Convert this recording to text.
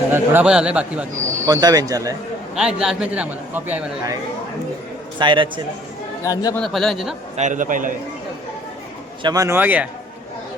थोडाफार झालाय, बाकी बाकी. कोणता बेंच आलाय? काय लास्ट बेंच आम्हाला कॉपी आहे मला. काय सायराजचे? रांजला पण पहिला बेंच ना. सायराजचा पहिला बेंच. शमान हुआ गया.